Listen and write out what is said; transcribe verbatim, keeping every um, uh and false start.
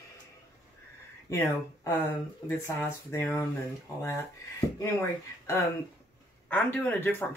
You know, um, a good size for them and all that. Anyway, um, I'm doing a different